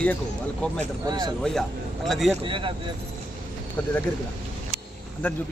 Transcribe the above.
తీయకు, వాళ్ళు కోపం అవుతారు పోలీసులు. అయ్యా, అట్లా తీయకు, కొద్ది దగ్గరికి రా, అందరిని చూపి.